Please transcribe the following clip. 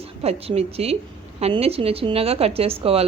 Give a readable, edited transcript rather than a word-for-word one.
పచ్చిమిర్చి అన్నీ చిన్న చిన్నగా కట్ చేసుకోవాలి.